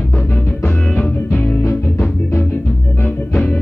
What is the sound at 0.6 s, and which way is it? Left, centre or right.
Music, centre.